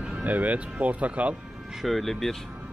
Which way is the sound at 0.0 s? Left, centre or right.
Right.